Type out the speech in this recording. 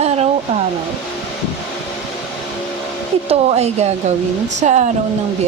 Araw-araw. Ito ay gagawin sa araw ng